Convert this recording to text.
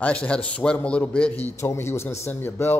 I actually had to sweat him a little bit. He told me he was going to send me a belt.